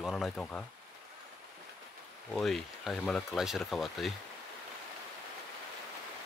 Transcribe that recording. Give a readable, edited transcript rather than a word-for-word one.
Wana nai tongkha. Oi, hai himala kwlai se rwkha watwi.